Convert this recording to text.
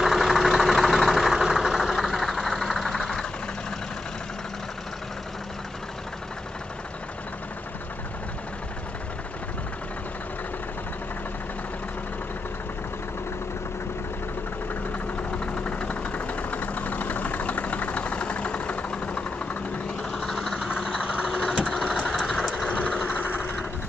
(no speech)